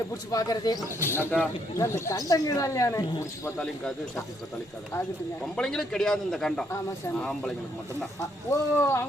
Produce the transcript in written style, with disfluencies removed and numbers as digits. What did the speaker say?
பிடிச்சி பாக்குறது. என்னக்கா? அந்த கண்டங்க தான் இல்லையானே. குடிச்சு பார்த்தாலும் காது, சட்டி பார்த்தாலும் காது. ஆகட்டுங்க. பொம்பளைங்களுக்கு கிடையாது இந்த கண்டம். ஆமா சாமி. ஆம்பளைங்களுக்கு மட்டும்தான். ஓ.